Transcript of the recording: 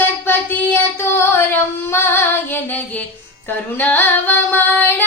ಜಗತ್ಪತಿಯ ತೋರಮ್ಮ ಎನಗೆ ಕರುಣಾವ.